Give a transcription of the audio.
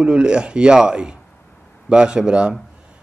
الإحياء. باشە برام.